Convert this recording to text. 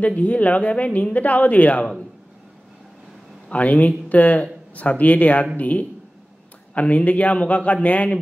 ගිහිල්ලා වගේ, හැබැයි නින්දට අවදි වෙලා වගේ. අනිමිත්ත සතියට යද්දී අර නින්ද ගියා මොකක්වත් නෑනේ.